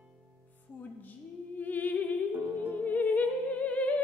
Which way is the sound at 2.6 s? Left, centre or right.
Left.